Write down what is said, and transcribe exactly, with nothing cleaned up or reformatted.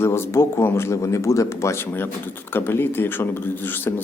Можливо, збоку, а можливо, не буде. Побачимо, як будуть тут кабелі йти. Якщо вони будуть дуже сильно.